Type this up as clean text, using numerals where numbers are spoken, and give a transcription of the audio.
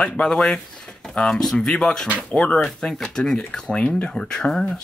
By the way, some V-Bucks from an order, I think, that didn't get claimed. Return.